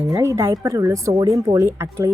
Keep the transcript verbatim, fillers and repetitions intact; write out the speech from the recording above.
കഴിഞ്ഞാൽ ഈ ഡയപ്പറിലുള്ള sodium poly അക്ലൈ.